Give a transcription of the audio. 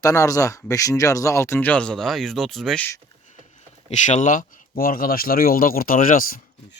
Tane arıza. 5. arıza, 6. arıza daha. %35. İnşallah bu arkadaşları yolda kurtaracağız.